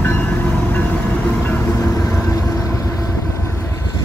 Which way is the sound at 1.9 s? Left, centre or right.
Left.